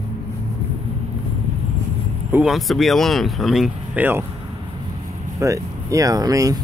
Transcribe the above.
Who wants to be alone? I mean, hell. But yeah, I mean,